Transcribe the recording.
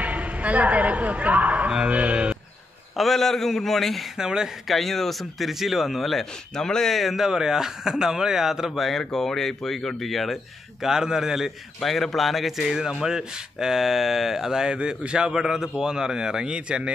നല്ല തിരക്കൊക്കെ ഉണ്ട്. അതെ അതെ. അപ്പോൾ എല്ലാവർക്കും ഗുഡ് മോർണിംഗ്. നമ്മൾ കഴിഞ്ഞ ദിവസം തിരുച്ചിയിൽ വന്നു അല്ലേ. നമ്മൾ എന്താ പറയുക, നമ്മളെ യാത്ര ഭയങ്കര കോമഡിയായി പോയിക്കൊണ്ടിരിക്കുകയാണ്. കാരണം എന്ന് പറഞ്ഞാൽ ഭയങ്കര പ്ലാനൊക്കെ ചെയ്ത് നമ്മൾ അതായത് വിശാഖപട്ടണത്ത് പോകാമെന്ന് പറഞ്ഞ് ഇറങ്ങി ചെന്നൈ.